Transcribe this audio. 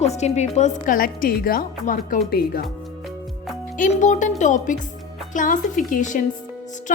Question papers collect ചെയ്യുക, workout ചെയ്യുക. Important topics, classifications.